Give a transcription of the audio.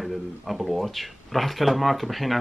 لل Apple Watch. راح اتكلم معكم الحين.